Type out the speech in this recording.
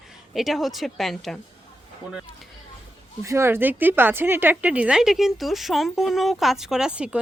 এটা হচ্ছে প্যান্টটা। ভিউয়ার্স দেখতেই পাচ্ছেন এটা একটা ডিজাইন, এটা কিন্তু সম্পূর্ণ কাজ করা।